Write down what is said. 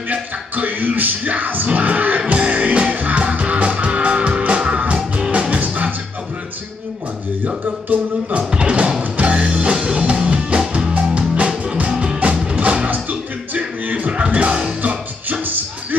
Не такой уж я злодей. И, кстати, обрати внимание, я готовлю нам коктейль. Но наступит день и пройдет тот час. И